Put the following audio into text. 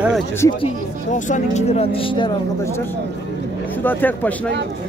Evet, çifti 92 lira dişler arkadaşlar. Şu da tek başına.